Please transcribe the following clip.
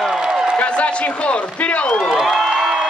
Казачий хор, вперед!